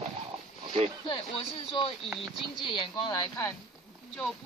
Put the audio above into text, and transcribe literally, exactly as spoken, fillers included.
还好，OK。对，我是说以经济的眼光来看，就不。